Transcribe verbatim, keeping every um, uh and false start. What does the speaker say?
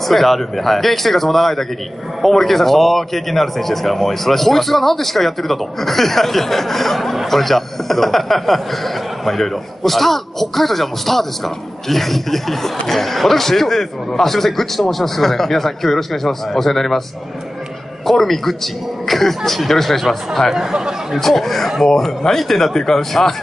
少しあるんで、はい。現役生活も長いだけに、大森敬作とも。もう経験のある選手ですから、もうそれはこいつがなんで司会やってるんだと。いやいや、こんにちは。どうも。まあいろいろ。もうスター、北海道じゃもうスターですから。いやいやいやいや。私今日、あ、すいません、グッチと申します。すいません。皆さん今日よろしくお願いします。お世話になります。 Call me グッチ。グッチ。よろしくお願いします。はい。もう何言ってんだっていう感じ。